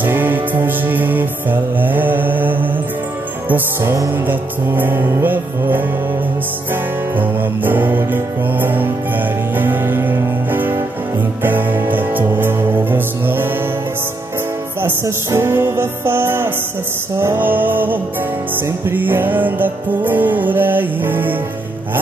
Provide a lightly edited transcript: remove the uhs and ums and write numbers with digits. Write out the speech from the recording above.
Jeito de falar, o som da tua voz, com amor e com carinho, encanta todos nós. Faça chuva, faça sol, sempre anda por aí.